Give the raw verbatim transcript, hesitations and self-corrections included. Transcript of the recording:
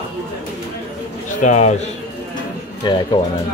Stars. Yeah, go on then.